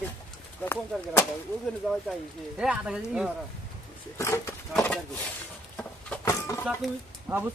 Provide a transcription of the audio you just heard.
50 গ্রাম ওজনে যাওয়াই তাই। এ আধা কেজি। বুঝলা তুমি?